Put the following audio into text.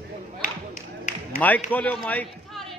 Mic کوليو، mic.